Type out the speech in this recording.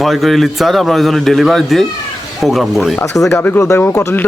ভয় করে নিচ্ছে আর আমরা ওই জন্য ডেলিভারি দিয়ে প্রোগ্রাম করি। আজকে যে গাভিগুলো দেখবো কত লিটার?